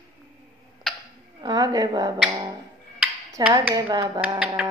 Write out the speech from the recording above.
आ गए बाबा, छा गए बाबा।